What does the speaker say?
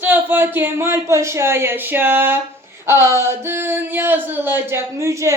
Mustafa Kemal Paşa yaşa, adın yazılacak müce.